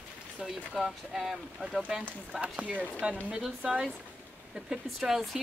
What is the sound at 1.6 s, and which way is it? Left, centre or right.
Speech, right.